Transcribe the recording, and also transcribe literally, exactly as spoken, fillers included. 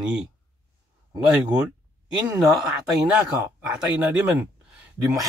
الله يقول إنا أعطيناك، أعطينا لمن؟ لمحمد.